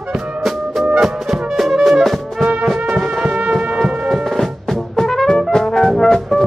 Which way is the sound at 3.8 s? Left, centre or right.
Centre.